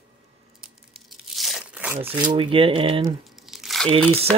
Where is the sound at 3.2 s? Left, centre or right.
Centre.